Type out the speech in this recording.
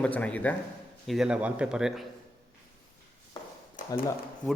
ತುಂಬ ಚೆನ್ನಾಗಿದೆ. ಇದೆಲ್ಲ ವಾಲ್ಪೇಪರೇ ಅಲ್ಲ.